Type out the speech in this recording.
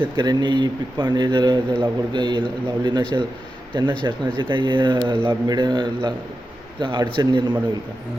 शेतकऱ्यांनी ही पीक पाहणी जर लागवड लावली नसेल, त्यांना शासनाचे काही लाभ मिळेल, अडचण निर्माण होईल का?